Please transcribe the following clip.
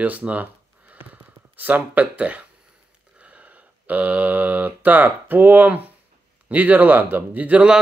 Известно, сам ПТ. Так, по Нидерландам.